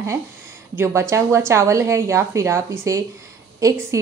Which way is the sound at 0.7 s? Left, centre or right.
Centre.